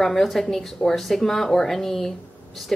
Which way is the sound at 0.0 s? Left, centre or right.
Centre.